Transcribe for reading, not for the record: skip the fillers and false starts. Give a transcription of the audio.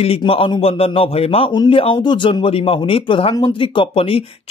लिगमा अनुबन्ध नभएमा उनले आउँदो जनवरीमा हुने प्रधानमन्त्री कप पनि।